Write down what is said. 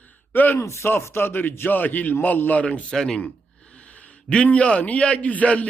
Ön saftadır cahil malların senin. Dünya niye güzellik?